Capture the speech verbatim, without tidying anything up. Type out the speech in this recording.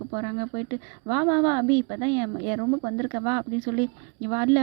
போகிறாங்க. போயிட்டு வா வா வா அபி, இப்போ தான் என் என் ரூமுக்கு வந்திருக்க வா அப்படின்னு சொல்லி, வரல.